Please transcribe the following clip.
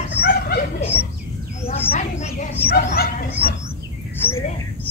ಎಲ್ಲಿ? ಅಯ್ಯೋ, ಗಾಡಿ.